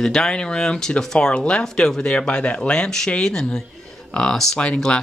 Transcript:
The dining room to the far left over there by that lampshade and the sliding glass.